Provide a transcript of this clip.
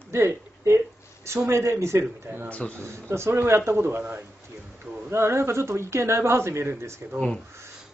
で、照明で見せるみたいな。そうそうそう。それをやったことがないっていうのと、だからなんかちょっと一見ライブハウスに見えるんですけど、